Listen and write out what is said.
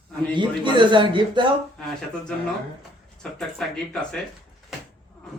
আমি গিফট কি দিয়েছেন? গিফট দাও। হ্যাঁ, সেতুর জন্য ছোট্ট একটা গিফট আছে।